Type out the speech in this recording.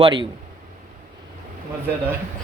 Are you? তোমার যেটা।